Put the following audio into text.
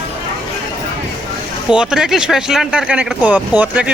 పూతరేకులు special అంటారు కానీ ఇక్కడ పూతరేకులు.